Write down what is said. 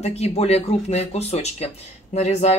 Такие более крупные кусочки нарезаю.